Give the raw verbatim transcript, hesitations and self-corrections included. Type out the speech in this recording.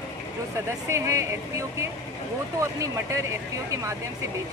जो सदस्य हैं F P O के, वो तो अपनी मटर F P O के माध्यम से बेच।